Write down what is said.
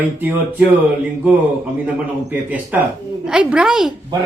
28, linggo, kami naman ang pipiesta. Ay, Bray!